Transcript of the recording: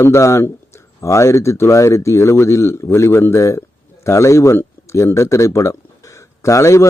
தான் 1970இல் வெளிவந்த தலைவன் என்ற திரைப்படம். தலைவன்.